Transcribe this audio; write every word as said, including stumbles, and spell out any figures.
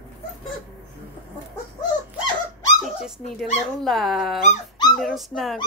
She just need a little love, a little snuggle.